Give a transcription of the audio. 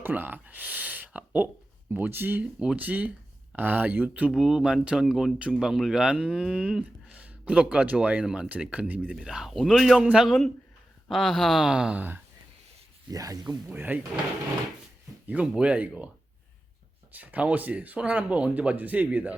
그렇구나. 아, 뭐지? 뭐지? 아, 유튜브 만천곤충박물관 구독과 좋아요는 만천의 큰 힘이 됩니다. 오늘 영상은 아하, 야, 이건 뭐야 이거? 이건 뭐야 이거? 강호씨 손 한번 얹어봐 주세요 위에다.